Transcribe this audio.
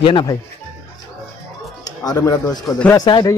ये ना भाई। अरे मेरा दोस्त को थोड़ा साइड है।